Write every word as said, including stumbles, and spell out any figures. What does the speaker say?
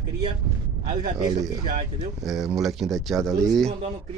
Cria, aí eu já deixo ali, aqui já, entendeu? É, o molequinho da teada ali.